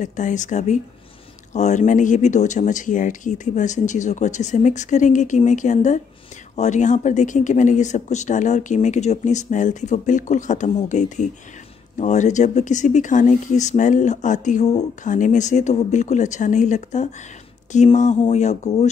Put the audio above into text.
लगता है इसका भी। और मैंने ये भी 2 चम्मच ही ऐड की थी। बस इन चीज़ों को अच्छे से मिक्स करेंगे कीमे के अंदर। और यहाँ पर देखें कि मैंने ये सब कुछ डाला और कीमे की जो अपनी स्मेल थी वो बिल्कुल ख़त्म हो गई थी। और जब किसी भी खाने की स्मेल आती हो खाने में से तो वो बिल्कुल अच्छा नहीं लगता, कीमा हो या गोश्त।